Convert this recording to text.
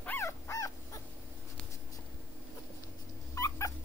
(no speech)